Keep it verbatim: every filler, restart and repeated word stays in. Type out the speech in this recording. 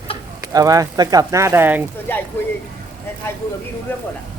เอามาตะกับหน้าแดง ส่วนใหญ่คุยใครๆคุยกับพี่รู้เรื่องหมดอ่ะ